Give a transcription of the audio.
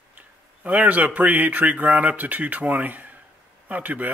Now there's a preheat treat grind up to 220. Not too bad.